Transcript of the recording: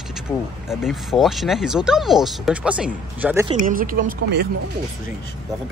Que, tipo, é bem forte, né? Risoto é almoço. Então, tipo assim, já definimos o que vamos comer no almoço, gente. Dá pra